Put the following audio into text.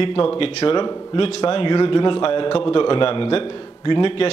Dipnot geçiyorum. Lütfen yürüdüğünüz ayakkabı da önemlidir. Günlük